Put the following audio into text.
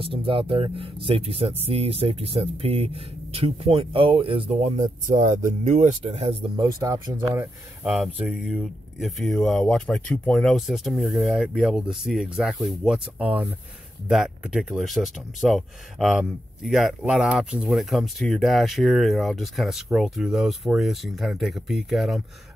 Systems out there, Safety Sense C, Safety Sense P. 2.0 is the one that's the newest and has the most options on it. So if you watch my 2.0 system, you're going to be able to see exactly what's on that particular system. So you got a lot of options when it comes to your dash here, and I'll just kind of scroll through those for you so you can kind of take a peek at them.